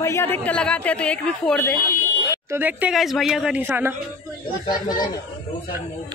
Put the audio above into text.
भैया देख कर लगाते हैं तो एक भी फोड़ दे। तो देखते हैं गाइस भैया का निशाना।